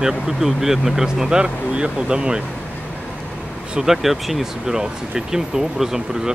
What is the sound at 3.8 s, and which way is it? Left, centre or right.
Speech, centre.